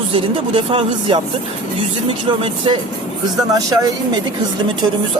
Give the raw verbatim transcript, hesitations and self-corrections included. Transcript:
Üzerinde bu defa hız yaptık. yüz yirmi kilometre hızdan aşağıya inmedik. Hız limitörümüz.